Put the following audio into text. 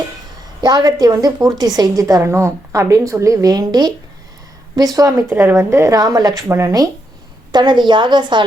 யாகத்தை வந்து பூர்த்தி செஞ்சு தரணும் அப்படின்னு சொல்லி வேண்டி விஸ்வாமித்திரர் வந்து ராமலக்ஷ்மணனை தனது யாகசாலை.